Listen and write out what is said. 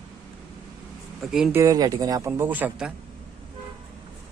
बाकी इंटिरियर या ठिकाणी आपण बघू शकता.